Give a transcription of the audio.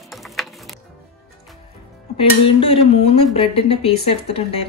അപ്പോൾ വീണ്ടും ഒരു 3 ബ്രെഡിന്റെ പീസ് എടുത്തിട്ടുണ്ടായിരുന്നു.